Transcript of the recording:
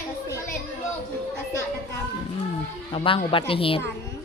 เกษตรกรรม ระวังอุบัติเหตุ จัดสรร